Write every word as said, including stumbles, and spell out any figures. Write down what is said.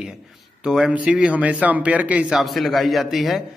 है। तो एमसीबी हमेशा एम्पेयर के हिसाब से लगाई जाती है।